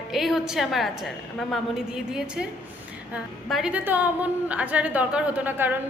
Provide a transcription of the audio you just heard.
এই হচ্ছে আমার আচার, আমার মামনি দিয়ে দিয়েছে। বাড়িতে তো অমন আচারের দরকার হতো না, কারণ